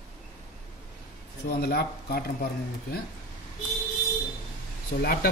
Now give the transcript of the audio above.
So அந்த lab காட்டுறேன் பாருங்கள் உங்களுக்கு. So laptop.